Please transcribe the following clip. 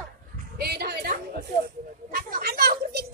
Dah, dah.